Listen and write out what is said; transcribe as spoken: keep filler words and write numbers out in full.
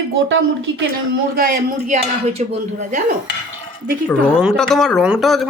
গোটা মুরগি কেনে, মুরগা মুরগি আনা হয়েছে বন্ধুরা, জানো? দেখি একটু। রংটা তোমার রংটা।